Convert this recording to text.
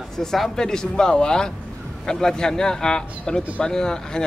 Sesampai di Sumbawa, kan pelatihannya penutupannya hanya